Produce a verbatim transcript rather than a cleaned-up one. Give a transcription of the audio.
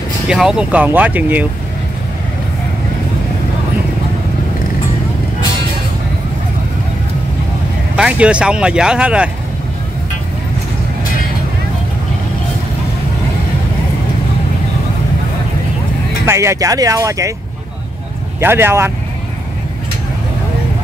Dưa hấu cũng còn quá chừng nhiều. Bán chưa xong mà dở hết rồi. Này giờ chở đi đâu hả chị? Chở đi đâu anh?